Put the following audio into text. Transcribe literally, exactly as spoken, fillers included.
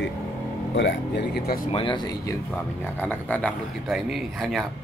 Udah, jadi kita semuanya seizin suaminya, karena kita dangdut kita ini hanya.